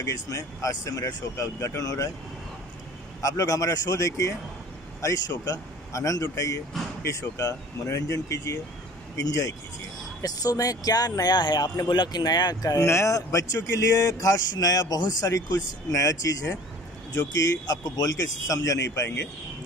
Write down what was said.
इसमें आज से मेरा शो का उद्घाटन हो रहा है। आप लोग हमारा शो देखिए और इस शो का आनंद उठाइए, इस शो का मनोरंजन कीजिए, एंजॉय कीजिए। इस शो में क्या नया है? आपने बोला कि नया बच्चों के लिए खास नया बहुत सारी कुछ नया चीज़ है जो कि आपको बोल के समझा नहीं पाएंगे।